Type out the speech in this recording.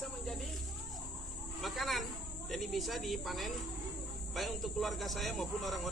Menjadi makanan, jadi bisa dipanen baik untuk keluarga saya maupun orang-orang.